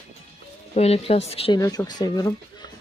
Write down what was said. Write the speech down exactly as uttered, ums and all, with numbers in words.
Böyle plastik şeyleri çok seviyorum.